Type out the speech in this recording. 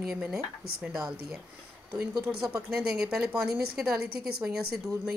ये मैंने इसमें डाल दिया। तो इनको थोड़ा सा पकने देंगे। पहले पानी में इसके डाली थी कि सेवइयाँ से दूध में।